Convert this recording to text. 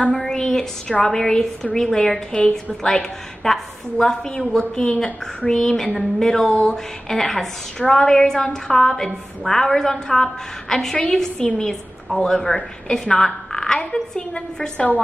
Summery strawberry 3-layer cakes with like that fluffy looking cream in the middle, and it has strawberries on top and flowers on top. I'm sure you've seen these all over. If not, I've been seeing them for so long.